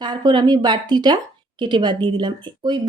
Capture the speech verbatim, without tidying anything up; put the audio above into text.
তারপর আমি বাড়তিটা কেটে বাদ দিয়ে দিলাম। ওই।